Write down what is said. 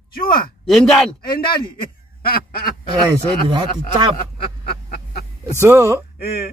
Sure. Endani. Endani. I said that chap. So.